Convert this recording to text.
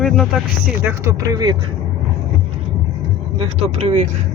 Видно, так всі, дехто привик. Дехто привик.